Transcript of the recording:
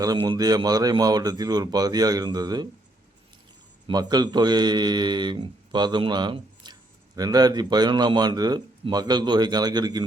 முந்தைய மதுரை மாவட்டத்தில் ஒரு பகுதியாக இருந்தது. மக்கள் தொகை பார்த்தோம்னா 2011ஆம் ஆண்டு மக்கள் தொகை கணக்கெடுக்கின்.